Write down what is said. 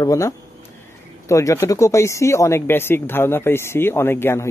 না। তো যতটুকু পাইছি অনেক বেসিক ধারণা পাইছি, অনেক জ্ঞান।